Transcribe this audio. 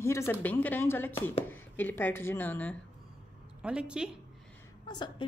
Hiros é bem grande, olha aqui. Ele perto de Nana. Olha aqui. Nossa, ele